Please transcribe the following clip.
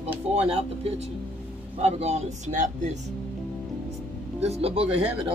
Before and after picture. Probably going to snap this. This little booger heavy though.